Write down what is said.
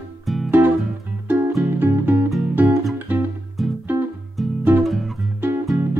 (no speech)